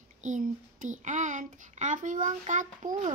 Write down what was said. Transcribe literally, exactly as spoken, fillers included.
In the end, everyone got bored.